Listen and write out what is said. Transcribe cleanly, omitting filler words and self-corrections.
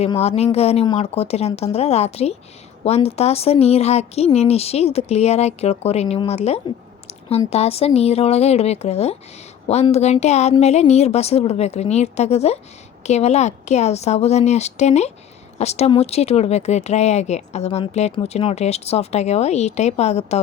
Morning ನೀವು ಮಾಡ್ಕೋತೀರಿ ಅಂತಂದ್ರೆ ರಾತ್ರಿ 1 ತಾಸು ನೀರು ಹಾಕಿ ನೆನೆಸಿ ಇದು ಕ್ಲಿಯರಾಗಿ ಕೇಳ್ಕೊರಿ ನೀವು. ಮೊದಲು 1 ತಾಸು ನೀರೊಳಗೆ ಇಡ್ಬೇಕು ರೀ ಅದು. 1 ಗಂಟೆ ಆದಮೇಲೆ ನೀರು ಬಸದು ಬಿಡ್ಬೇಕು ರೀ. ನೀರು ತೆಗೆದು ಕೇವಲ ಅಕ್ಕಿ ಅದು ಸಾಬುದಾನಿ ಅಷ್ಟೇ ಅಷ್ಟೇ ಮುಚ್ಚಿಟ್ಬಿಡ್ಬೇಕು ರೀ ಡ್ರೈ ಆಗಿ. ಅದು ಒಂದು ಪ್ಲೇಟ್ ಮುಚ್ಚಿ ನೋಡಿರಿ ಎಷ್ಟು ಸಾಫ್ಟ್ ಆಗ್ಯಾವ, ಈ ಟೈಪ್ ಆಗುತ್ತಾವೆ.